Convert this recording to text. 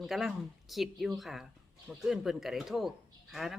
กำลังคิดอยู่ค่ะ เมื่อคืนเพิ่นก็ได้โทรหาน้ำ